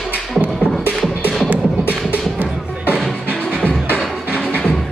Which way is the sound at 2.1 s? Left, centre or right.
Right.